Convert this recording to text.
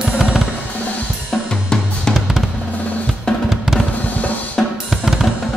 (no speech)